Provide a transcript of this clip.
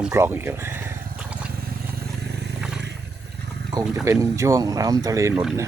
คลองอีกแล้ว คงจะเป็นช่วงน้ำทะเลหนุนนะ